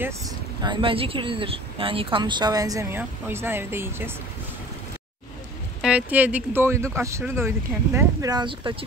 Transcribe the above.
Yani bence kirlidir. Yani yıkanmışa benzemiyor. O yüzden evde yiyeceğiz. Evet, yedik, doyduk, aşırı doyduk hem de. Birazcık da.